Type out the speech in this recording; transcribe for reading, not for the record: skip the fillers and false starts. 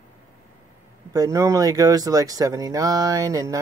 But normally it goes to like 79 and